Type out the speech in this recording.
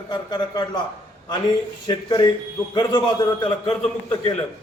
कारखाना काढला आणि शेतकरी जो कर्जबाजारी त्याला कर्जमुक्त केलं.